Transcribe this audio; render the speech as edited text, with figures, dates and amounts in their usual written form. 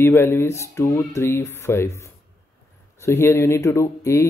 B value is 2, 3, 5. So here you need to do A